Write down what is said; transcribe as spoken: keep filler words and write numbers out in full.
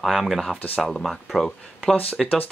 I am gonna have to sell the Mac Pro. Plus, it does